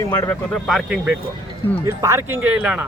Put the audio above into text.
ಮಾಡಬೇಕು ಅಂದ್ರೆ ಪಾರ್ಕಿಂಗ್ ಬೇಕು. ಇಲ್ಲಿ ಪಾರ್ಕಿಂಗೇ ಇಲ್ಲ ಅಣ್ಣ.